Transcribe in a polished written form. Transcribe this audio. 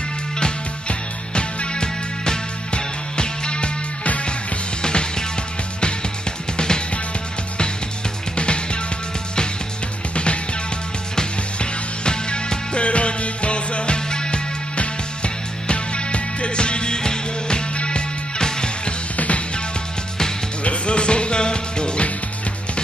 Per ogni cosa che ci divide resta soltanto.